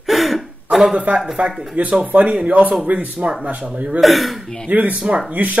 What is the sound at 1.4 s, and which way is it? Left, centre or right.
Speech, right.